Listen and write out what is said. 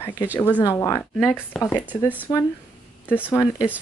Package. It wasn't a lot. Next, I'll get to this one. This one is